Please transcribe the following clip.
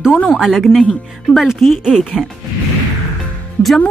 दोनों अलग नहीं बल्कि एक हैं। जम्मू।